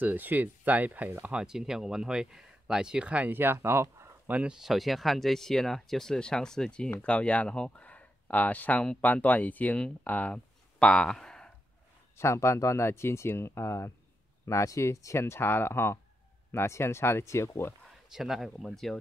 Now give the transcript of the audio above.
去栽培了哈。今天我们会来去看一下，然后我们首先看这些呢，就是上次进行高压，然后上半段已经把上半段的进行拿去扦插了哈，拿扦插的结果，现在我们就。